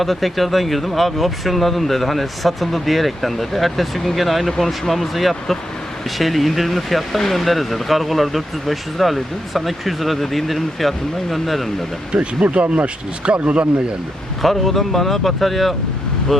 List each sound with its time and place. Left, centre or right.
0.0 s speech: centre
12.1 s a man's voice: right
14.4 s speech: centre